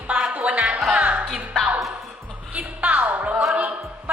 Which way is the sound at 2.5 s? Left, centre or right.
Right.